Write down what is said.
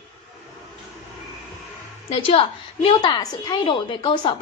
Được chưa? Miêu tả sự thay đổi về cơ sở.